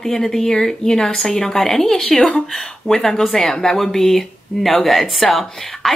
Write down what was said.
the end of the year, you know, so you don't got any issue with Uncle Sam. That would be no good. So I